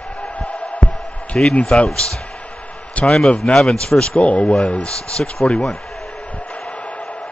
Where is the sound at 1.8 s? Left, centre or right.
Centre.